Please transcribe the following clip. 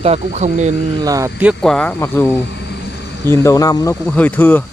Ta cũng không nên là tiếc quá, mặc dù nhìn đầu năm nó cũng hơi thưa.